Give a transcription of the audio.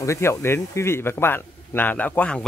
Giới thiệu đến quý vị và các bạn là đã có hàng.